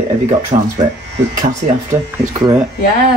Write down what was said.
Have you got TRNSMT? With Catty after, it's great. Yeah.